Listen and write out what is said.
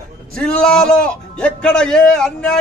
జిల్లాలో ఎక్కడ ఏ అన్యాయం.